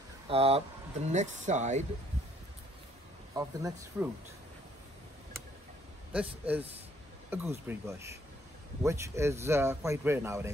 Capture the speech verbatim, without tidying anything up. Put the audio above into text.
Uh, the next side of the next fruit. This is a gooseberry bush, which is uh, quite rare nowadays.